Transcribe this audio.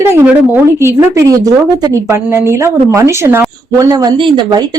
என்னோட மௌலிக்கு இவ்வளவு பெரிய துரோகத்தை நீ பண்ண, நீ எல்லாம் ஒரு மனுஷனா, உன்னை வந்து இந்த வயித்துல